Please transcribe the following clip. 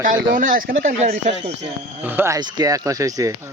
কালকে মনে হয়, আজকে না কালকে রিসার্চ করছে। ও, আজকে এক মাস হয়েছে।